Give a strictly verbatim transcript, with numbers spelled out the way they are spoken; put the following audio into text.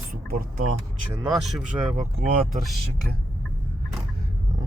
Супорта, чи наші вже евакуаторщики.